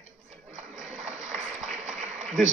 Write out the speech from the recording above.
This